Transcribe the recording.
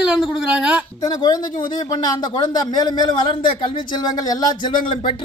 இருந்து கொடுக்குறாங்க. இத்தனை குழந்தைக்கும் உதவி பண்ண அந்த குழந்தை மேலும் மேலும் வளர்ந்து கல்வி செல்வங்கள் எல்லா செல்வங்களும் பெற்று.